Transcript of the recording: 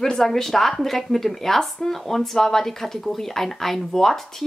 Ich würde sagen, wir starten direkt mit dem ersten und zwar war die Kategorie ein Ein-Wort-Tier.